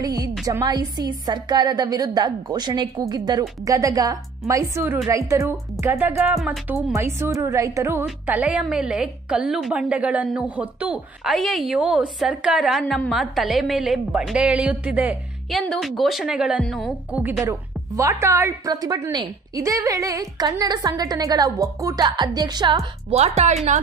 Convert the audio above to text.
ಜಮಾಯಿಸಿ ಸರ್ಕಾರದ ವಿರುದ್ಧ ಘೋಷಣೆ ಕೂಗಿದ್ದರು. ಗದಗ ಮತ್ತು ಮೈಸೂರು ರೈತರು ತಲೆಯ ಮೇಲೆ ಕಲ್ಲು ಬಂಡೆಗಳನ್ನು ಹೊತ್ತು ಅಯ್ಯಯ್ಯೋ ಸರ್ಕಾರ ನಮ್ಮ ತಲೆ ಮೇಲೆ ಬಂಡೆ ಎಳೆಯುತ್ತಿದೆ ಎಂದು ಘೋಷಣೆಗಳನ್ನು ಕೂಗಿದರು. ವಾಟಾಳ್ ಪ್ರತಿಭಟನೆ. ಇದೇ ವೇಳೆ ಕನ್ನಡ ಸಂಘಟನೆಗಳ ಒಕ್ಕೂಟ ಅಧ್ಯಕ್ಷ ವಾಟಾಳ್ನ.